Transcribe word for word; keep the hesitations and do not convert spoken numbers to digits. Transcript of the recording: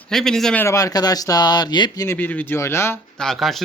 Hepinize merhaba arkadaşlar. Yepyeni bir videoyla daha karşı.